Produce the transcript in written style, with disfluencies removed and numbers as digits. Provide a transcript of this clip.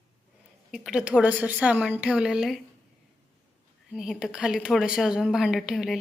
इकडं थोडंसं सामान ठेवलेलं आहे आणि इथं खाली थोडेसे अजून भांडं ठेवलेले.